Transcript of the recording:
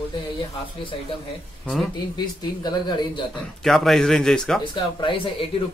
बोलते हैं ये half sleeve item है, इसमें 3 पीस 3 कलर का रेंज आता है। क्या प्राइस रेंज है इसका? इसका प्राइस है 80।